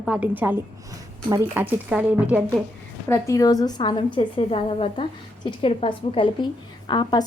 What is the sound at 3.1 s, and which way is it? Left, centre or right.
A woman's voice, centre.